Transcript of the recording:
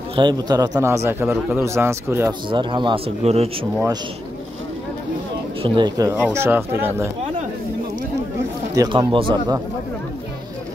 Hay, bu tarafdan aziz akalar, ukalar, o'zingiz ko'ryapsizlar, hammasi guruch, mosh, shunday ovshoq deganday. Dehqon bozorda.